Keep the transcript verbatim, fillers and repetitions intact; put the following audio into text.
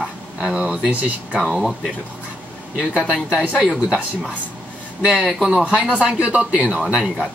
あの全身疾患を持っているとかいう方に対してはよく出します。で、この肺の三級湯っていうのは何か。